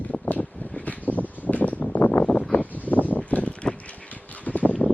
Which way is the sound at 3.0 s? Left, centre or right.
Left.